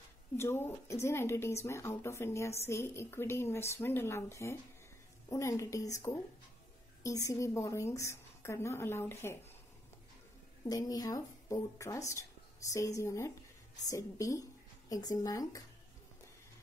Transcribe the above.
जो जिन एंटिटीज में out of India से equity investment allowed है, उन एंटिटीज को ECB borrowings करना अलाउड है। Then we have Port Trust, SEZ unit, SIDBI, Exim Bank.